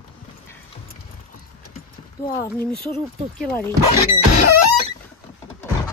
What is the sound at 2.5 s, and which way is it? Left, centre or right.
Speech, centre.